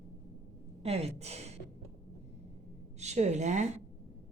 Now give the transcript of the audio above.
Evet. Şöyle.